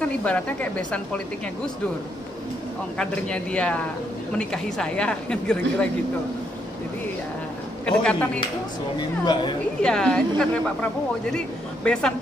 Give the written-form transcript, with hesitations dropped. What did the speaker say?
Kan ibaratnya kayak besan politiknya Gus Dur. Oh, kadernya dia menikahi saya, kira-kira gitu. Jadi ya kedekatan itu. Suami Mbak ya. Iya, itu kadernya Pak Prabowo. Jadi besan.